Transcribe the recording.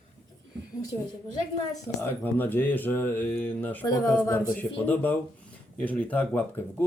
Musimy się pożegnać. Tak, mam nadzieję, że nasz pokaz bardzo Podobało wam się się film? podobał. Jeżeli tak, łapkę w górę.